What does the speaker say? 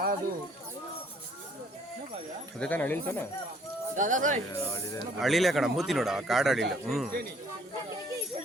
ಅದೇ ತಾನೆ ಅಳಿಲ್ ತಾನೆ? ಅಳಿಲೆ ಕಣ, ಮೂತಿ ನೋಡ, ಕಾಡು ಅಳಿಲು.